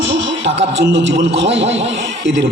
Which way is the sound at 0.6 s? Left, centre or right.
Right.